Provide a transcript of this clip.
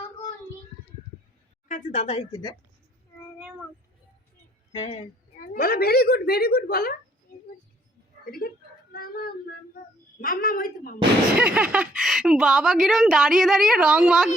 কাছে দাদা এই দেখ। হ্যাঁ, বলো very good, very good, বলো ভেরি গুড। মাম্মা, ওই তো মাম্মা। বাবা কিরম দাঁড়িয়ে দাঁড়িয়ে রং মাখ।